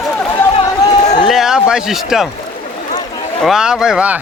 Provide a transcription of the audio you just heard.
લે આ ભાઈ સિસ્ટમ, વાહ ભાઈ વાહ.